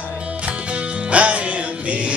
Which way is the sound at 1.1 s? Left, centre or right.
Right.